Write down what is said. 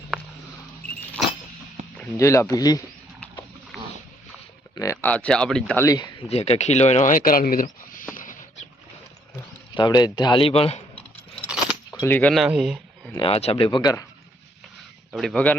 જોઈ લા ભીલી. ને આ છે આપણી ધાલી, જે કે ખીલો એનો એ કરાલ મિત્રો. તો આપણે ધાલી પણ ખુલ્લી કરી નાખીએ. અને આ છે આપણી ભગર, આપણી ભગર.